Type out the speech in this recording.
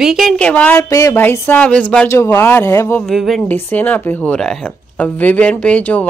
Weekend के वार पे भाई साहब इस बार जो वार है वो विवियन डिसेना पे हो रहा है। अब विवियन पे जो